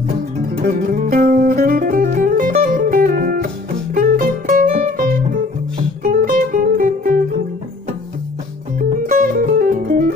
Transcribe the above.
(no speech)